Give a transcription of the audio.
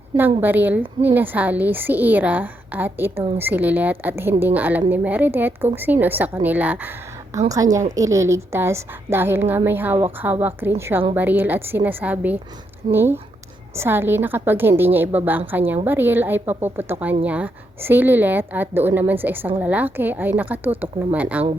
Ng baril ni Sally si Ira at itong si Lilet, at hindi nga alam ni Meredith kung sino sa kanila ang kanyang ililigtas dahil nga may hawak-hawak rin siyang baril at sinasabi ni Sally na kapag hindi niya ibaba ang kanyang baril ay papuputukan niya si Lilet, at doon naman sa isang lalaki ay nakatutok naman ang